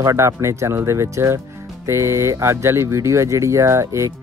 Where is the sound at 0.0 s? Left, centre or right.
Right.